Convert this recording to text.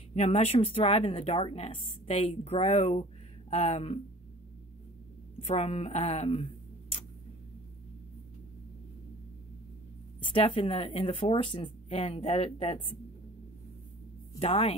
You know, mushrooms thrive in the darkness. They grow from stuff in the forest and that's dying.